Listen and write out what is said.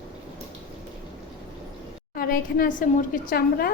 আর এখানে আছে মুরগির চামড়া।